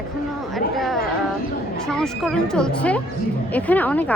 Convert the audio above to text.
এখনো একটা সংস্করণ চলছে। এখানে অনেক।